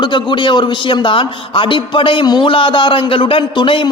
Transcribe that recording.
கொடுக்கக்கூடிய ஒரு விஷயம்தான் அடிப்படை மூலாதாரங்களுடன் துணை.